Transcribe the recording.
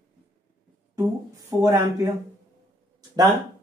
to 4 ampere. Done.